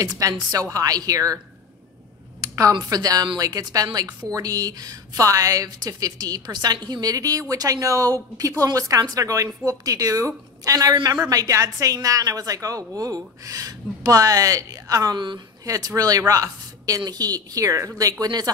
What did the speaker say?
It's been so high here for them. Like it's been like 45 to 50% humidity, which I know people in Wisconsin are going, whoop-de-doo. And I remember my dad saying that and I was like, oh, woo. But it's really rough in the heat here. Like when it's